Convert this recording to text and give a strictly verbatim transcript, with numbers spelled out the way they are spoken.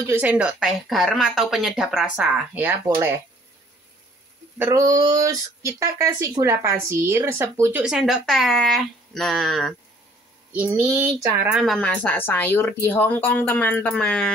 Sendok teh garam atau penyedap rasa ya, boleh. Terus kita kasih gula pasir sepucuk sendok teh. Nah, ini cara memasak sayur di Hong Kong, teman-teman.